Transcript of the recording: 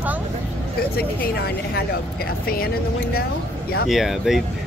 It's a canine that had a fan in the window. Yep. Yeah, they.